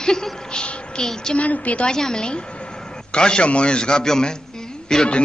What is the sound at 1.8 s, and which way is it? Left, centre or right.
A woman's voice, centre.